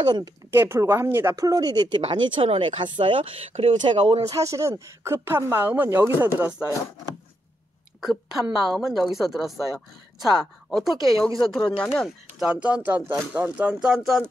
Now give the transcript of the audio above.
게 불과합니다. 플로리디티 12,000원에 갔어요. 그리고 제가 오늘 사실은 급한 마음은 여기서 들었어요. 급한 마음은 여기서 들었어요. 자, 어떻게 여기서 들었냐면 짠짠짠짠짠짠짠짠.